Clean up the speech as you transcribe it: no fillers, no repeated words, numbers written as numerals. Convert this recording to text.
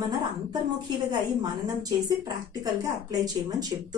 అంతర్ముఖీలుగా అయ్యి మననం చేసి ప్రాక్టికల్ గా అప్లై చేయమని చెప్తూ.